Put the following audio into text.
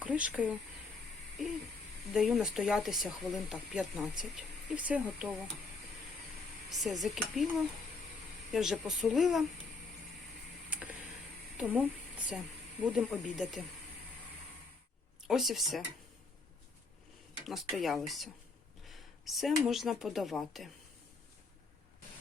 Кришкою і даю настоятися хвилин так 15. І все готово. Все закипіло. Я вже посолила, тому все, будемо обідати. Ось і все. Настоялося. Все можна подавати.